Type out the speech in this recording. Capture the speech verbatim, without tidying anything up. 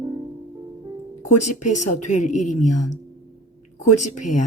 고집해서 될 일이면 고집해야.